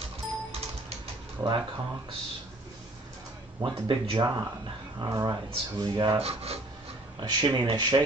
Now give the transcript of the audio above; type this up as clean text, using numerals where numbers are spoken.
Blackhawks. Went to Big John. All right, so we got a shimmy and a shake.